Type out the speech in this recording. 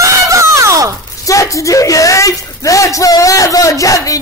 Forever! 68 That's forever, Jeffy.